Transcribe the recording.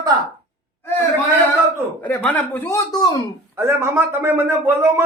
હતા. એ ભાના, અરે ભાના, શું તું? અલે મામા, તમે મને બોલો.